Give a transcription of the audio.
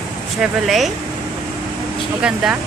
Chevrolet? Maganda.